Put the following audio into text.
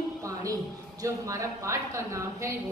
पाणी। जो हमारा पाठ का नाम है।